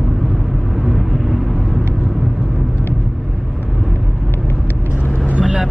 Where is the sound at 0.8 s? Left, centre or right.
Centre.